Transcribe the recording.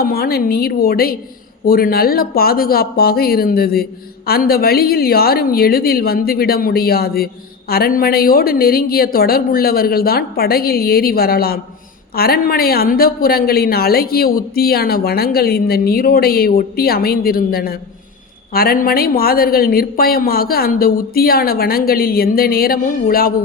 நீர் ஓடை ஒரு நல்ல பாதுகாப்பாக இருந்தது. அந்த வழியில் யாரும் எளிதில் வந்துவிட முடியாது. அரண்மனையோடு நெருங்கிய தொடர்புள்ளவர்கள்தான் படகில் ஏறி வரலாம். அரண்மனை அந்தப்புரங்களின் அழகிய உத்தியான வனங்கள் இந்த நீரோடையை ஒட்டி அமைந்திருந்தன. அரண்மனை மாதர்கள் நிர்பயமாக அந்த உத்தியான வனங்களில் எந்த நேரமும்.